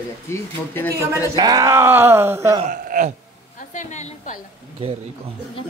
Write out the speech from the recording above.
Y aquí no tiene estos tres dedos. Haceme en la espalda. Qué rico.